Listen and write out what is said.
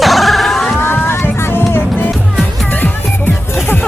เซ็กซี่เซ็กซี่